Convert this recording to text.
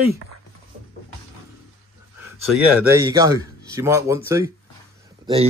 So yeah, there you go. She might want to. But there you